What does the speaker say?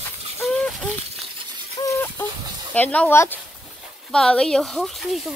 You know what? Bali, you hopefully.